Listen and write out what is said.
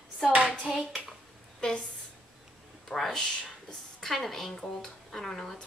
So I take this brush, this is kind of angled, I don't know, it's